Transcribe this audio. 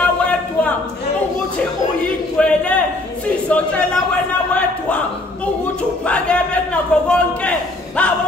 Wedwa ukuthi uyingcwele, sizotshela wena wedwa ukuthi uphakeme kunakho konke. Baba.